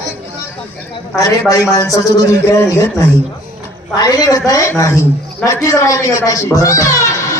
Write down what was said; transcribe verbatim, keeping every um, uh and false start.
अरे बाई, माणसाचं दूध विकायला निघत नाही. पाणी निघत नाही? नाही. नक्कीच नाही निघत अशी. बरोबर.